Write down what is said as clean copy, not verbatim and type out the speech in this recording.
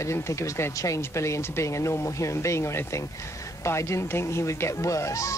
I didn't think it was going to change Billy into being a normal human being or anything, but I didn't think he would get worse.